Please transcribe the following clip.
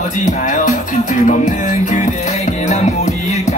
마요. 빈틈없는 그대에게 난 무리일까.